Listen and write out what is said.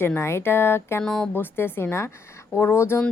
না, এটা কেন বুঝতেছি না। ওর ওজন।